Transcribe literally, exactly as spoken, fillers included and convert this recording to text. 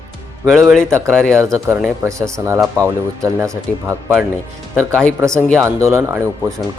वेळोवेळी तक्रारी अर्ज करणे, प्रशासनाला पावले उचलण्यासाठी भाग पाडणे, तर काही प्रसंगी आंदोलन आणि उपोषण.